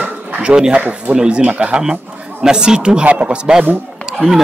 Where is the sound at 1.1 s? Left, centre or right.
Right.